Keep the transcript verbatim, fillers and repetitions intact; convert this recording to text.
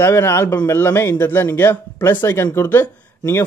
தேவையான ஆல்பம் எல்லாமே இந்த இடத்துல நீங்கள் ப்ளஸ் ஐக்கான் கொடுத்து நீங்கள்.